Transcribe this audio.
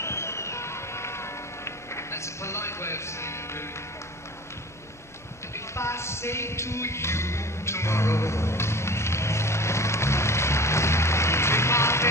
That's a polite way of saying it, really. If I say to you tomorrow, take my